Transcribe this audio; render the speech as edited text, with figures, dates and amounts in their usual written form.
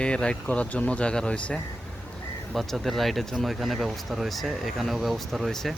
Ride করার জন্য জায়গা রয়েছে, বাচ্চাদের রাইডের জন্য এখানে ব্যবস্থা রয়েছে, এখানেও ব্যবস্থা রয়েছে।